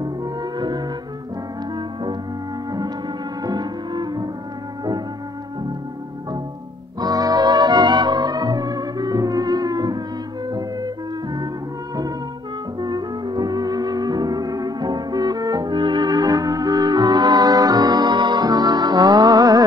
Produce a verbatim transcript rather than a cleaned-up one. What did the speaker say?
I.